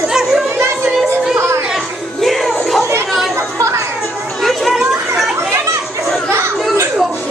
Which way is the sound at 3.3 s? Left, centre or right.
Right.